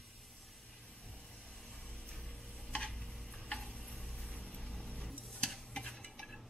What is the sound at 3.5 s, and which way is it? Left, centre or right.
Tick-tock, centre.